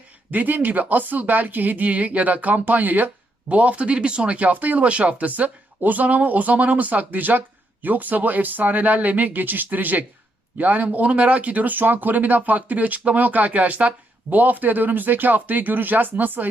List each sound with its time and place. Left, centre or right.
0.3 s speech: right